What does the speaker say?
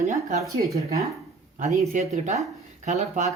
கொஞ்சம் கரைச்சி வச்சுருக்கேன், அதையும் சேர்த்துக்கிட்டால் கலர் பார்க்க.